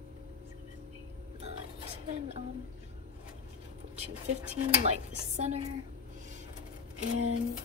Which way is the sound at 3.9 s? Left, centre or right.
Right.